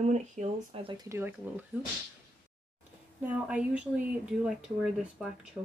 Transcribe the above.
And when it heals, I'd like to do like a little hoop. Now, I usually do like to wear this black choker.